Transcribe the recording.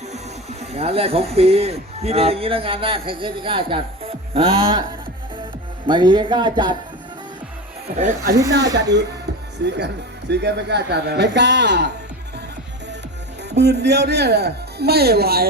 งานแรกของปีพี่ได้อย่างนี้แล้วงานหน้าใครก็จะกล้าจัด ฮะไม่มีใครกล้าจัดเอ๊ะอาทิตย์หน้าจัดอีก สีกันสีกันไม่กล้าจัดนะ ไม่กล้า 10,000เนี่ยนะ ไม่ไหว